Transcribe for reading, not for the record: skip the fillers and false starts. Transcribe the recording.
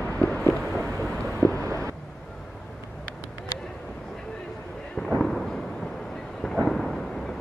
(no speech)